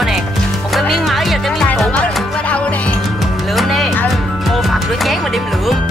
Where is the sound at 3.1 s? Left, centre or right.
Centre.